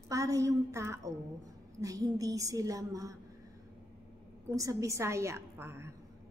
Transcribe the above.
Para yung tao na hindi sila kung sa Bisaya pa,